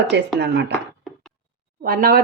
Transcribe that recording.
వచ్చేసింది అనమాట. 1 అవర్.